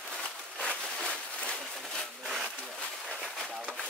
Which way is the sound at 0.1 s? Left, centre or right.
Centre.